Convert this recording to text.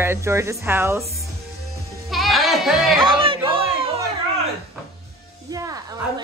At George's house. Hey, how's it going? Oh my god! Yeah.